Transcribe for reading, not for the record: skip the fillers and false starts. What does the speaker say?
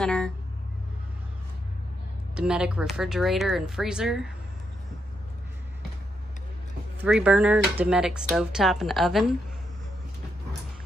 Center, Dometic refrigerator and freezer, 3-burner Dometic stovetop and oven.